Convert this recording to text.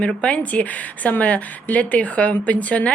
Пенсії саме для тих пенсіонерів.